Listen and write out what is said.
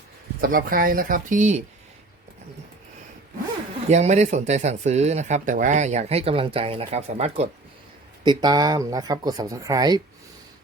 สำหรับใครนะครับที่ ยังไม่ได้สนใจสั่งซื้อนะครับ แต่ว่าอยากให้กำลังใจนะครับ สามารถกด ติดตามนะครับ กด subscribe.